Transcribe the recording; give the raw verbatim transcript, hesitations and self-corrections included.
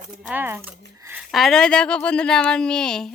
হ্যাঁ, আর ওই দেখো বন্ধুরা আমার মেয়ে।